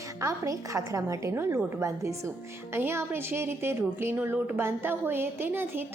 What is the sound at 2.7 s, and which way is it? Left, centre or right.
A woman's voice, right.